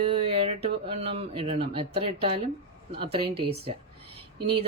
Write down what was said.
7-8 എണ്ണം ഇടണം. എത്ര ഇട്ടാലും അത്രയും ടേസ്റ്റാണ്. ഇനി ഇത്.